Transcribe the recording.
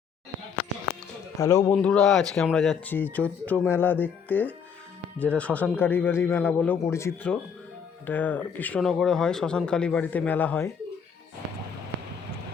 Hello বন্ধুরা, আজকে আমরা যাচ্ছি চৈত্র মেলা দেখতে, যেটা শ্মশান কালীবাড়ি মেলা বলেও পরিচিত। এটা কৃষ্ণনগরে হয়, শ্মশান কালী বাড়িতে মেলা হয়।